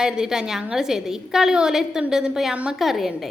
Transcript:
കരുതിയിട്ടാണ് ഞങ്ങൾ ചെയ്തത്. ഈ കളി ഓലെത്തുണ്ടെന്ന് ഇപ്പം ഞമ്മക്കറിയണ്ടേ.